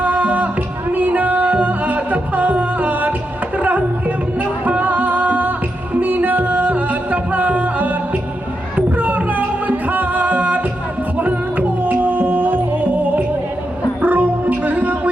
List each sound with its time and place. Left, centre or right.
0.0 s music: right